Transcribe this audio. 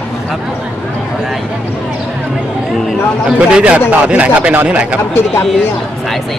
ครับ ได้ แล้วคุณที่จะต่อที่ไหนครับไปนอนที่ไหนครับ ทำกิจกรรมนี้อะ สายสี่